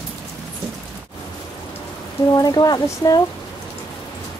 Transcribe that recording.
You don't want to go out in the snow?